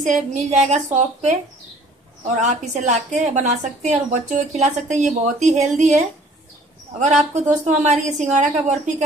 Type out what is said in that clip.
से मिल जाएगा शॉप पे और आप इसे लाके बना सकते हैं और बच्चों को खिला सकते हैं। ये बहुत ही हेल्दी है। अगर आपको दोस्तों हमारी ये सिंघाड़ा का बर्फी का।